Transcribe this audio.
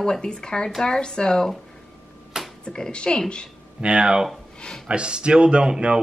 What these cards are, so it's a good exchange. Now, I still don't know